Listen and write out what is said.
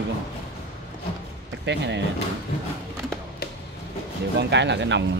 Tét tét này này. Đều con cái là cái nòng.